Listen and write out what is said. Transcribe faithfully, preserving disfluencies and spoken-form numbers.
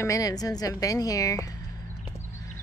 A minute since I've been here.